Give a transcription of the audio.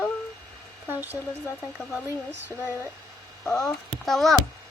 Tam şuraları zaten kapalıymış. Şurayı. Oh, tamam.